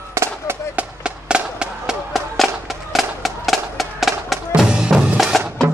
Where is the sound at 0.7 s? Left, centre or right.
Centre.